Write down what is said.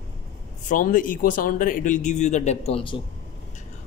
From the echo sounder it will give you the depth also.